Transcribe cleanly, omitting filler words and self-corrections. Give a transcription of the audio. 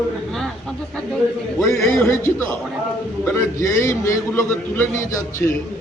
ওই এই হয়েছে তো, মানে যেই মেয়েগুলোকে তুলে নিয়ে যাচ্ছে।